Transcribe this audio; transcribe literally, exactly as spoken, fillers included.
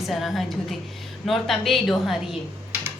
સારા હાંજ સુધી નોરતા બે ડોહા રીએ.